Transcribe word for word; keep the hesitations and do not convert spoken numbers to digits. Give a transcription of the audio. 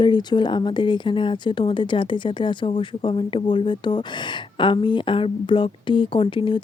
Ritual আমাদের এখানে আছে, তোমাদের যাতে যাতে আছে অবশ্যই কমেন্টে বলবে। তো আমি আর ব্লগটি কন্টিনিউ।